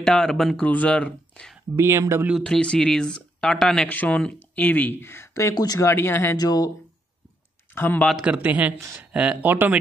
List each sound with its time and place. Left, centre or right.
0.0 s speech: centre
0.7 s speech: centre
1.8 s speech: right
2.4 s speech: centre
3.9 s speech: centre
5.1 s speech: left
5.8 s speech: left
6.3 s speech: left
7.7 s speech: left
8.2 s speech: centre